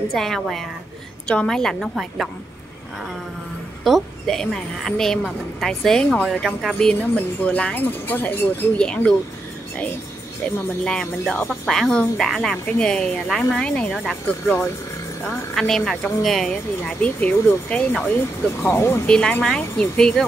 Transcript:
Tra và cho máy lạnh nó hoạt động tốt để mà anh em mà mình tài xế ngồi ở trong cabin đó, mình vừa lái mà cũng có thể vừa thư giãn được. Đấy, để mà mình làm mình đỡ vất vả hơn. Đã làm cái nghề lái máy này nó đã cực rồi đó, anh em nào trong nghề thì lại biết hiểu được cái nỗi cực khổ khi lái máy. Nhiều khi cái